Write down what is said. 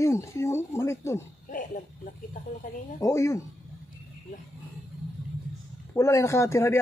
Yun, yung maliit doon. Hindi, nakita ko lang kanina. Oo, yun. Wala na nakatira di.